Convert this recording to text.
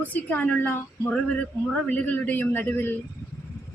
ക്രൂശിക്കാനുള്ള മുറവിളികളുടെയും നടുവിൽ.